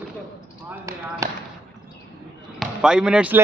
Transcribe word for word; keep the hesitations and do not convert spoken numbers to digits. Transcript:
Five minutes left.